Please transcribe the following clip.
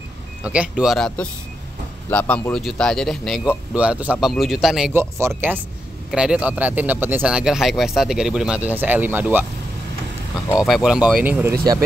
Oke, 280 juta aja deh nego, 280 juta nego for cash. Kredit Otratin dapat Nissan Agila High Westa 3500 cc L52. Nah, kalau OV pulang bawa ini udah disiapin.